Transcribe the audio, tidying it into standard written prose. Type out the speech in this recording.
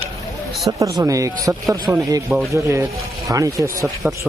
1701, 1701 ભાવ જો છે. ધાણી છે 1700.